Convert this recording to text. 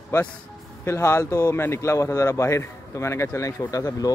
बस फ़िलहाल तो मैं निकला हुआ था ज़रा बाहर, तो मैंने कहा चलें एक छोटा सा व्लॉग।